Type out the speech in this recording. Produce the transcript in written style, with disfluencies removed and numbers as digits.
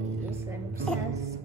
Yes, I'm obsessed.